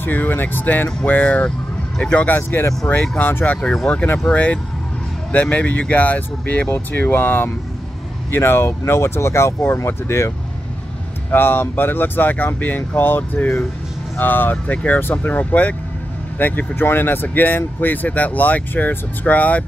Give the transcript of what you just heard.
To an extent where if y'all guys get a parade contract or you're working a parade, then maybe you guys would be able to, you know what to look out for and what to do. But it looks like I'm being called to take care of something real quick. Thank you for joining us again. Please hit that like, share, subscribe.